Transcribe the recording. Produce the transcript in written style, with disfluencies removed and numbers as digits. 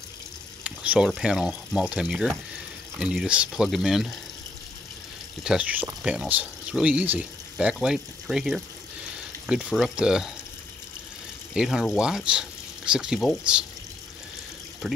Solar panel multimeter, and you just plug them in to test your solar panels. It's really easy. Backlight right here. Good for up to 800 watts, 60 volts. Pretty.